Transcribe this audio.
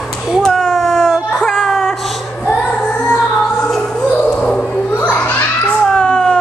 Whoa, crash! Whoa!